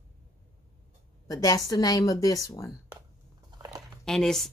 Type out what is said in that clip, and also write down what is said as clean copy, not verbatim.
But that's the name of this one. And it's